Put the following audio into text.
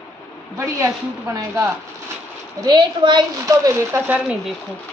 बढ़िया सूट बनेगा। Rate wise तो बेबे कसर नहीं, देखो।